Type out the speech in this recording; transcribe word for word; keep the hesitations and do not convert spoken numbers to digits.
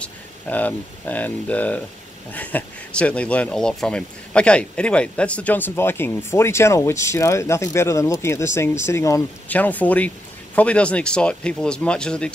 Um, and uh, certainly learned a lot from him. Okay, anyway, that's the Johnson Viking forty channel, which, you know, nothing better than looking at this thing sitting on channel forty. Probably doesn't excite people as much as it